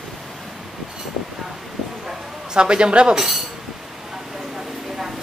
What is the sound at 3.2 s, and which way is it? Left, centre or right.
Speech, centre.